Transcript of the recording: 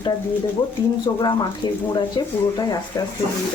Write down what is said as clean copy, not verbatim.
দিয়ে দেবো। 300 গ্রাম আখের গুড় আছে, পুরোটাই আস্তে আস্তে দিয়ে।